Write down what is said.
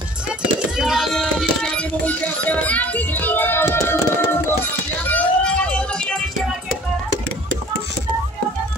Sekali lagi kami mengucapkan selamat tahun baru 2024 ya. Sekali untuk Indonesia bagian Barat.